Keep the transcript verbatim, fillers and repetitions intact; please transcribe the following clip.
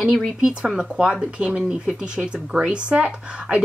Any repeats from the quad that came in the Fifty Shades of Grey set. I